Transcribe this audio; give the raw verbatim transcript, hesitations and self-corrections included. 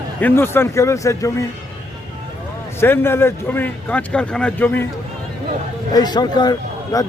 হিন্দুস্তান কেবলসের জমি, সেন্ট্রালের জমি, কাঁচ কারখানার জমি এই সরকার রাজ্য।